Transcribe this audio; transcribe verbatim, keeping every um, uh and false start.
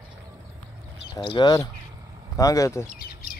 Tiger कहाँ गए थे?